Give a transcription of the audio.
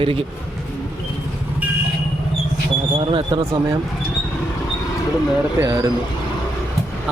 ആയിരിക്കും. സാധാരണ എത്ര സമയം ഇവിടെ നേരത്തെ ആയിരുന്നു.